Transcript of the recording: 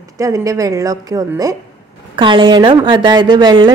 അതിന്റെ വെള്ളമൊക്കെ ഒന്ന് കളയണം. അതായത് വെള്ളം.